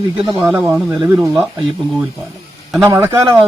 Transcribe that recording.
ഇരിക്കുന്ന പാലമാണ് നിലവിലുള്ള അയ്യപ്പൻകോവിൽ പാലം. എന്നാൽ മഴക്കാലം.